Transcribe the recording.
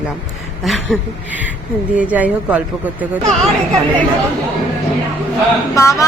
দিয়ে যাই হোক, গল্প করতে করতে খুব ভালো লাগে। বাবা।